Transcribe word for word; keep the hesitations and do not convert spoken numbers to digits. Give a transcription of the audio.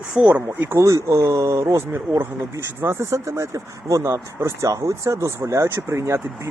Форму. І коли е, розмір органу більше дванадцяти сантиметрів, вона розтягується, дозволяючи прийняти.